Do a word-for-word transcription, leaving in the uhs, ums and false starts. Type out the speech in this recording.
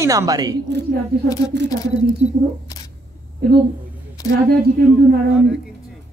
নাম্বারে। করেছি, রাজ্য সরকার থেকে টাকাটা দিয়েছি পুরো। এবং রাজা জিতেন্দ্র নারায়ণ।